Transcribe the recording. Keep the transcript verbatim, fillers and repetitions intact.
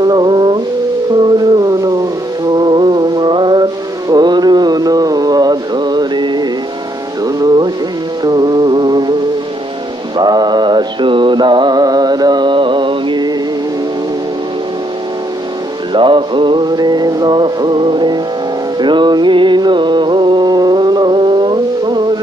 করুণ তোমার অরুণ অধরে তুলো হে তুলো বাসনা রঙে, লহরে লহরে রঙিন।